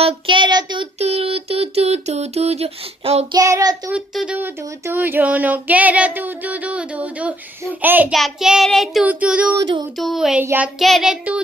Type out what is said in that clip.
No quiero tu, tu, tu, tu, tu, tu, yo no quiero tu, tu, tu, tu, tu, yo no quiero tu, tu, tu, tu, tu. Ella quiere tu, tu, tu, tu, tu, ella quiere tu.